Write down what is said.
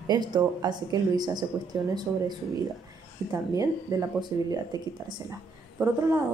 Esto hace que Luisa se cuestione sobre su vida y también de la posibilidad de quitársela. Por otro lado,